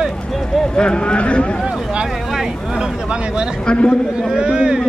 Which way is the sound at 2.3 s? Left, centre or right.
Centre.